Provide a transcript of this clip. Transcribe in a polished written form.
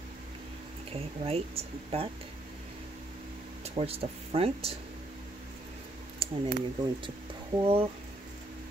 Okay, right back towards the front, and then you're going to pull.